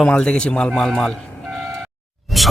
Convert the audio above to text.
মাল দেখেছি, মাল মাল মাল।